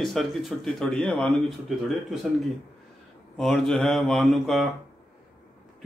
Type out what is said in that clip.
Sir की छुट्टी थोड़ी है, वानू की छुट्टी थोड़ी है ट्यूशन की। और जो है वानू का।